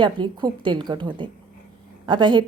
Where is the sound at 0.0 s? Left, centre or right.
Centre.